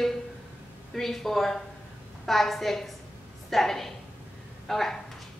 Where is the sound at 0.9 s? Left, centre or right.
Centre.